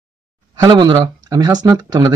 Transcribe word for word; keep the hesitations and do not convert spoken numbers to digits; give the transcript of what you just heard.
Hello বন্ধুরা, আমি হাসনাত, তোমরা।